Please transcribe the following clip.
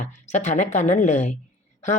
สถานการณ์นั้นเลย